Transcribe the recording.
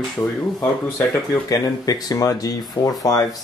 Show you how to set up your Canon Pixma G45.